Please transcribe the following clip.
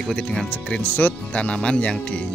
Ikuti dengan screenshot tanaman yang diinginkan.